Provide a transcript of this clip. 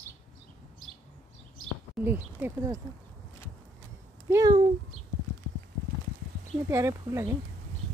देखो दोस्तों, म्याऊं, कितने प्यारे फूल लगे।